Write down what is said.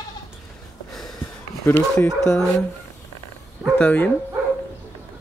Pero este está bien.